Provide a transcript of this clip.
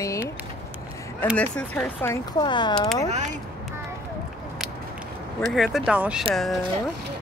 And this is her son, Cloud. Hi. We're here at the doll show.